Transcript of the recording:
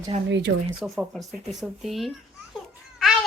જાનવી જો અહીં સોફા પર સૂતી સૂતી.